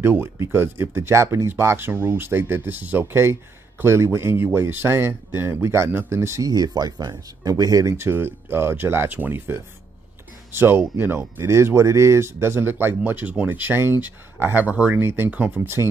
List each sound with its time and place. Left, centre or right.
0.0 s speech: right
6.4 s speech: right
8.0 s speech: right
15.0 s speech: right